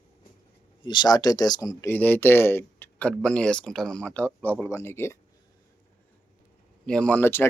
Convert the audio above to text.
ఈ షార్ట్ అయితే వేసుకుంటా, ఇదైతే కట్ బన్నీ వేసుకుంటాను అనమాట లోపల బన్నీకి. నేను మొన్న వచ్చిన.